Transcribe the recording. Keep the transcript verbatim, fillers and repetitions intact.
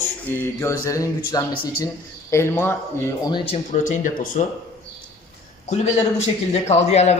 E, gözlerinin güçlenmesi için, elma e, onun için protein deposu. Kulübeleri bu şekilde kaldığı yerler.